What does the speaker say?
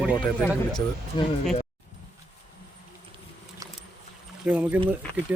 കോട്ടയത്തേക്ക് വിളിച്ചത്. നമുക്കിന്ന് കിട്ടിയ.